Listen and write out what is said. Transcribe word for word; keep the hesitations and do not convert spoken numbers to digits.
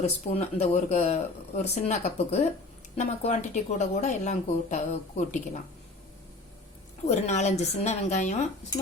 Spoon, இந்த ஒரு ஒரு சின்ன கப்புக்கு நம்ம குவான்டிட்டி கூட கூட எல்லாம் கூட்ட கூட்டிக்கலாம். ஒரு நாலஞ்சு சின்ன வெங்காயம். சும்மா.